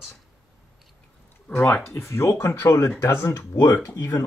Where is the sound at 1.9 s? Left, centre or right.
Left.